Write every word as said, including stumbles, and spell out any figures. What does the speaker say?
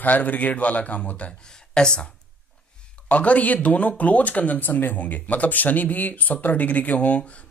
Fire brigade वाला काम होता है। ऐसा अगर ये दोनों क्लोज कंजंक्शन में होंगे, मतलब शनि भी सत्रह डिग्री के हों।